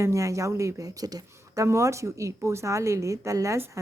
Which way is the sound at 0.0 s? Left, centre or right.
Right.